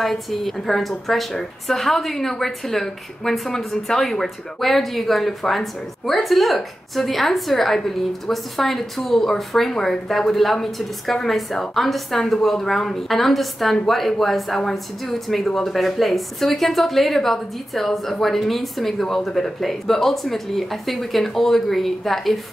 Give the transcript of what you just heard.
And parental pressure. So how do you know where to look when someone doesn't tell you where to go? Where do you go and look for answers? Where to look? So the answer, I believed, was to find a tool or framework that would allow me to discover myself, understand the world around me, and understand what it was I wanted to do to make the world a better place. So we can talk later about the details of what it means to make the world a better place. But ultimately, I think we can all agree that if